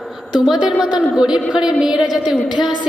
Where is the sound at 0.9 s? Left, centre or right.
Centre.